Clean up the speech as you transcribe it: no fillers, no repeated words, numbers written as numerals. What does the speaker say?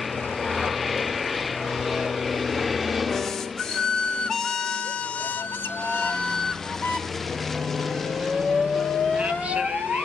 Absolutely.